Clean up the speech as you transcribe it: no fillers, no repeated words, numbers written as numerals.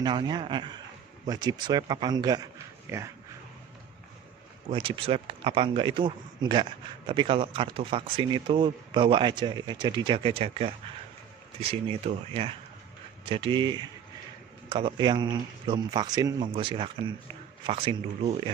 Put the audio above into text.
Terminalnya wajib swab apa enggak ya? Wajib swab apa enggak itu enggak. Tapi kalau kartu vaksin itu bawa aja ya, jadi jaga-jaga di sini itu ya. Jadi kalau yang belum vaksin monggo silahkan vaksin dulu ya.